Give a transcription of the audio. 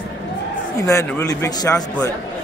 He landed really big shots, but